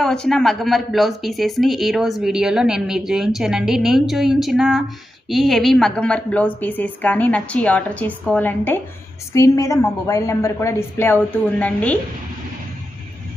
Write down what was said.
వచ్చిన మగ్గం work blouse పీసెస్ని ఈరోజు వీడియోలో నేను మీకు చూపించానండి. నేను చూపించిన ఈ హెవీ మగ్గం work blouse pieces కానీ నచ్చి ఆర్డర్ చేసుకోవాలంటే స్క్రీన్ మీద మా మొబైల్ నెంబర్ కూడా డిస్ప్లే అవుతూ ఉందండి.